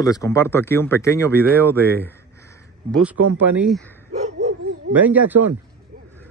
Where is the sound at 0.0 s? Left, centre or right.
Centre.